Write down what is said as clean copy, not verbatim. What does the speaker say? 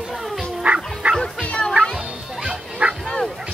Goed voor jou, hè?